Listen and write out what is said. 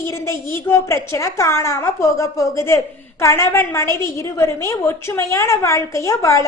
இருந்த ஈகோ பிரச்சனை காணாம போக போகுது. கணவன் மனைவி இருவருமே ஒற்றுமையான வாழ்க்கைய வாழ.